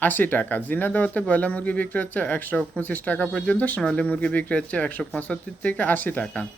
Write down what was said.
80 টাকা। ঝিনাইদহতে ব্রয়লার মুরগি বিক্রি হচ্ছে 125 টাকা পর্যন্ত। সোনালী মুরগি বিক্রি হচ্ছে 175 থেকে 80 টাকা।